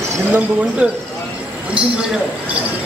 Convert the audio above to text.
வில்லம்பு கொண்டு.